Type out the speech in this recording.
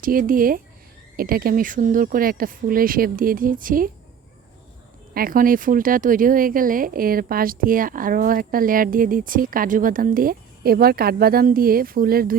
দিয়ে এটাকে আমি সুন্দর করে একটা ফুলের শেপ দিয়ে দিয়েছি। এখন এই ফুলটা তৈরি হয়ে গেলে এর পাশ দিয়ে আরও একটা লেয়ার দিয়ে দিচ্ছি কাজু বাদাম দিয়ে। এবার কাঠবাদাম দিয়ে ফুলের দুই